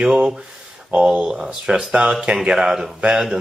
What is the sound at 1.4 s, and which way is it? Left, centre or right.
Speech, centre.